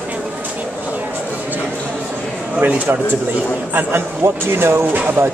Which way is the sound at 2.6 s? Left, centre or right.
Right.